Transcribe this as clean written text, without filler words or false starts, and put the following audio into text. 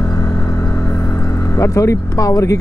पर थोड़ी पावर की।